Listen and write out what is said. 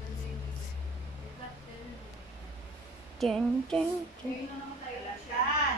Dun, dun, dun.